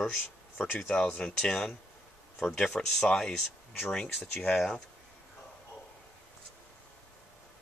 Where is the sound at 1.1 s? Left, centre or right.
Centre.